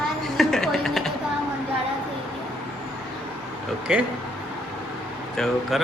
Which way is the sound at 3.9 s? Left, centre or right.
Centre.